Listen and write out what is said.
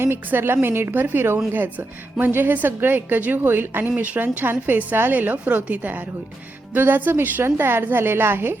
मिक्सरला मिनिटभर फिरवून घ्यायचं, म्हणजे हे सगळं एकजीव होईल आणि मिश्रण छान फेसाळलेलं फ्रोथी तयार होईल. दुधाचं मिश्रण तयार झालेलं आहे.